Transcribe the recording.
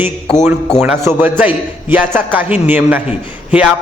कोण कोणासोबत जाईल याचा काही नियम नाही. हे.